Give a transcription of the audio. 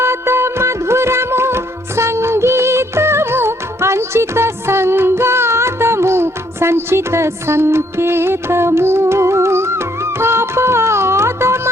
మధురము సంగీతము అంచిత సంగాతము సంచిత సంకేతము. ఆపాద.